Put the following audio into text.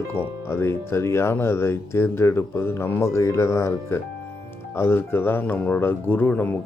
இருக்கும். அதை சரியான அதை தேர்ந்தெடுப்பது நம்ம கையில் தான் இருக்குது. அதற்கு தான் நம்மளோட குரு நமக்கு.